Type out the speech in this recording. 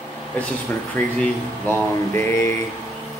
It's just been a crazy long day.